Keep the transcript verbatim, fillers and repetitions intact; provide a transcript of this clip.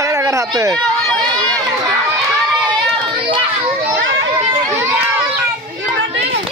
হাতে।